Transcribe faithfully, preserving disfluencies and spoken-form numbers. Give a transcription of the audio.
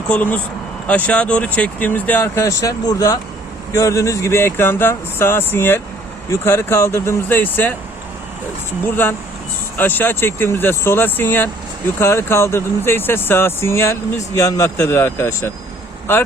Kolumuz aşağı doğru çektiğimizde arkadaşlar, burada gördüğünüz gibi ekranda sağ sinyal, yukarı kaldırdığımızda ise buradan aşağı çektiğimizde sola sinyal, yukarı kaldırdığımızda ise sağ sinyalimiz yanmaktadır arkadaşlar.